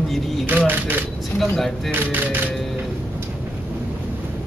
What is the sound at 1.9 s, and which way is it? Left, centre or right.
Speech, right.